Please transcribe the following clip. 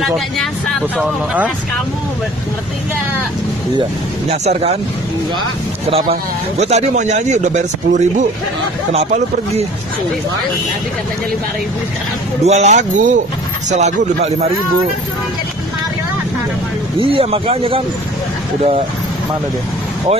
Agak nyasar tahu Sono, ah? Kamu ngerti nggak? Iya, nyasar kan? Enggak. Kenapa? Gue tadi mau nyanyi udah bayar 10.000. Kenapa lu pergi? Tadi katanya 5.000, sekarang 10. Dua lagu, selagu 5.000. Suruh jadi penari latar malu. Iya, makanya kan udah mana dia? Oh.